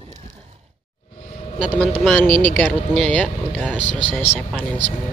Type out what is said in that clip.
Nah teman-teman, ini garutnya ya, udah selesai saya panen semua.